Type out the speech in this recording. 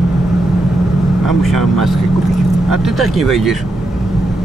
A musiałem maskę kupić. A ty tak nie wejdziesz.